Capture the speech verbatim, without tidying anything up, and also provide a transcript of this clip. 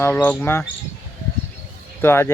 વ્લોગમાં. તો આજે.